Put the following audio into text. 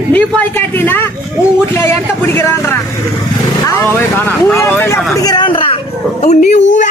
நீ போய் கேட்டீங்கன்னா உன் வீட்டுல இடத்த பிடிக்கிறான்றான். உன் இடத்துல பிடிக்கிறான்றான். நீ உன்.